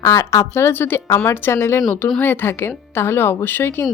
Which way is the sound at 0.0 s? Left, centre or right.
Left.